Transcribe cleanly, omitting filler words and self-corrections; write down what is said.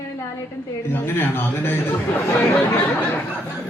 ലാലേട്ടൻ തേടുന്നത്? അങ്ങനെയാണോ? അങ്ങനെ.